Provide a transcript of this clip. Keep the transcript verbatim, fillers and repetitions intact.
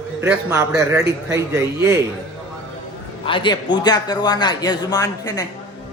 ડ્રેસમાં આપણે રેડી થઈ જઈએ. આજે પૂજા કરવાના યજમાન છે ને.